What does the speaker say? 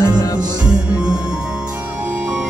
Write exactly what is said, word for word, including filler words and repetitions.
Απ' σένα.